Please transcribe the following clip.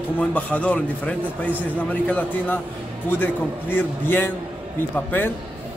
Como embajador en diferentes países de América Latina pude cumplir bien mi papel.